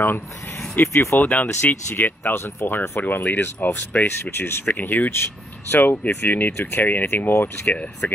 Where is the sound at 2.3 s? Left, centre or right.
Left.